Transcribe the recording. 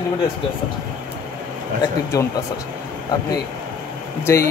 Centimetre square sir, active জোনটা sir. আপনি যেই